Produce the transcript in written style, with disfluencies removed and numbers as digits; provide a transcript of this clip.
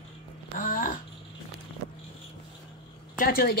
Ciao.